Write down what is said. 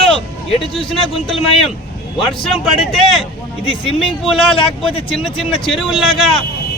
ఎటు చూసినా గుంతలమయం. వర్షం పడితే ఇది స్విమ్మింగ్ పూలా లేకపోతే చిన్న చిన్న చెరువుల్లాగా.